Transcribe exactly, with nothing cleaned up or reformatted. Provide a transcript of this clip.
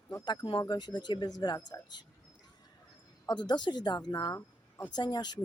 No tak mogę się do ciebie zwracać. Od dosyć dawna oceniasz.